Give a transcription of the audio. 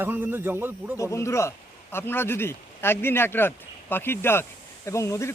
এখন কিন্তু জঙ্গল পুরো। তো বন্ধুরা, আপনারা যদি একদিন এক রাত পাখির ডাক এবং নদীর